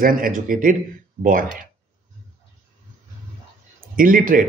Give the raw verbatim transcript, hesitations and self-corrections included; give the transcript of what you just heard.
An educated boy. Illiterate.